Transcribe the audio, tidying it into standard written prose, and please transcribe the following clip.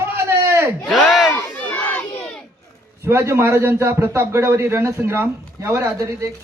भवानी! शिवाजी महाराजांचा प्रतापगडावरील रणसंग्राम यावर आधारित एक.